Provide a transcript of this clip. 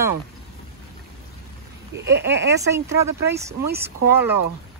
Não. Essa entrada para uma escola, ó.